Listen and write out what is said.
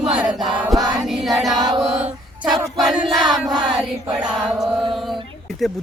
मर्दावानी लढाव, 56ला भारी पडाव. इथे.